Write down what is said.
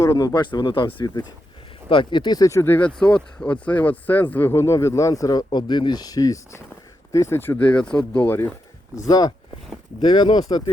Сторону, бачите, воно там світить. Так, і 1900 оцей от Сенс з двигуном від Лансера 1.6. 1900 доларів. За 90.